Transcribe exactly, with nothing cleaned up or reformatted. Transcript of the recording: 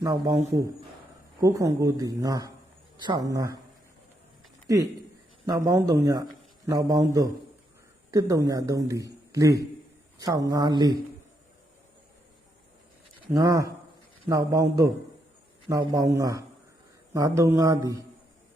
နောက်ပေါင်းကိုး ကိုးခွန်ကိုးသည်ငါး ခြောက် ငါး တစ်နောက်ပေါင်းသုညနောက်ပေါင်းသုံး တစ်သုညသုံးသည်လေး ခြောက် ငါး လေး ငါးနောက်ပေါင်းသုံးနောက်ပေါင်းငါး ငါး သုံး ငါးသည်။